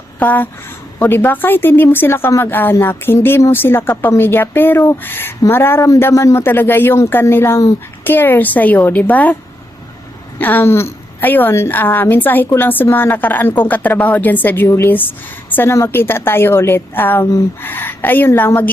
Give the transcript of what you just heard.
Pa. O di ba, kahit hindi mo sila kamag-anak, hindi mo sila kapamilya, pero mararamdaman mo talaga yung kanilang care sa iyo, di ba? Ayun, mensahe ko lang sa mga nakaraan kong katrabaho dyan sa Julie's. Sana makita tayo ulit. Ayun lang, mag